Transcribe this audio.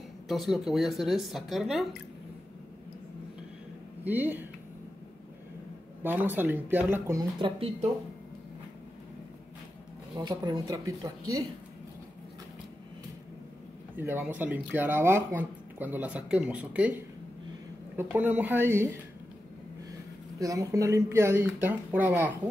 Entonces lo que voy a hacer es sacarla y vamos a limpiarla con un trapito. Vamos a poner un trapito aquí y le vamos a limpiar abajo cuando la saquemos, ¿ok? Lo ponemos ahí, le damos una limpiadita por abajo.